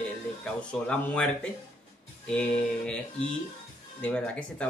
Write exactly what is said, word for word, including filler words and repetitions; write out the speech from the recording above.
Le causó la muerte, eh, y de verdad que se estaba